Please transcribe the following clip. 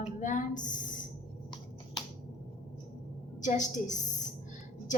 Wands, Justice.